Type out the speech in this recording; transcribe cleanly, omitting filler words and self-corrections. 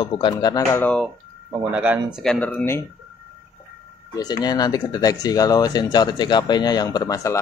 Bukan, karena kalau menggunakan scanner ini biasanya nanti kedeteksi kalau sensor CKP-nya yang bermasalah.